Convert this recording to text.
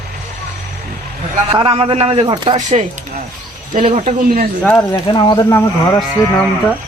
Sir, আমাদের নামে যে ঘরটা আসছে, তাহলে ঘরটা কোন দিন আসবে? স্যার, দেখেন আমাদের নামে ঘর আসছে নামটা।